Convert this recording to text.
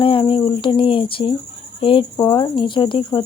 আমি উল্টে নিয়েছি। এরপর নিচের দিক।